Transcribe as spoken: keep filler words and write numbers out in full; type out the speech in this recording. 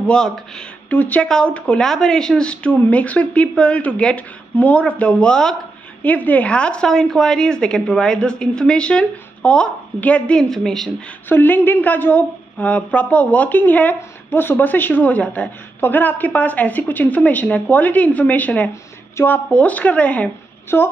Work, to check out collaborations, to mix with people, to get more of the work. If they have some inquiries, they can provide this information or get the information. So LinkedIn का जो proper working है वो सुबह से शुरू हो जाता है। तो अगर आपके पास ऐसी कुछ इन्फॉर्मेशन है, क्वालिटी इन्फॉर्मेशन है जो आप पोस्ट कर रहे हैं, सो।